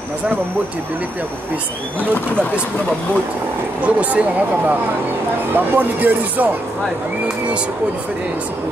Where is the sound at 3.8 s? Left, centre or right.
Right.